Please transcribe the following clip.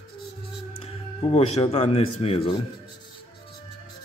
Bu boşluğa da anne ismini yazalım.